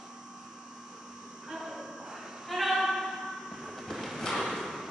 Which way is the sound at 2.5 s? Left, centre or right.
Centre.